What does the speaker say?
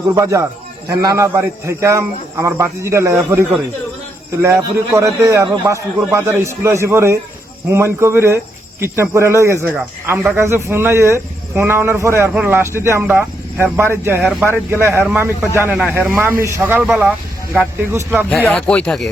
বাজার হ্যাঁ নানা বাড়ির থেকে আমার বাতিজিটা লেয়াফরি করে, তো লেয়াফরি করেতে এরপর বাসপুকুর বাজারে স্কুলে এসে পরে হুমায়ুন কবিরে কিডন্যাপ করে লয়ে গেছে গা। আমরা কাছে ফোন আইয়ে ফোন আনার পরে এরপর লাস্টে দিয়ে আমরা হের বাড়ির যাই, হের বাড়িতে গেলে হের মামি জানে না, হের মামি সকালবেলা গাট্টি গুসলাম দিয়া। হ্যাঁ, কই থাকে?